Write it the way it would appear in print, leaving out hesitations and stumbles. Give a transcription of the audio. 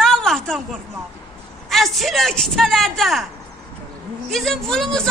Allahdan qorxmaq. Əsir küçələrdə. Bizim pulumuz.